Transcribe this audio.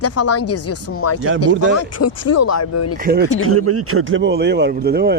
Falan geziyorsun marketleri Yani burada- falan köklüyorlar böyle Evet, klimayı. Klimayı kökleme olayı var burada, değil mi?